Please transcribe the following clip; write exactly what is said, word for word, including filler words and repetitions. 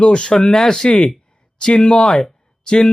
সন্ন্যাসী চিন্ময় চিন।